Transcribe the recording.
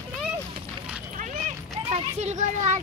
పక్షులు కూడా.